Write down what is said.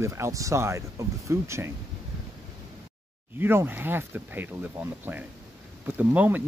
Live outside of the food chain. You don't have to pay to live on the planet. But the moment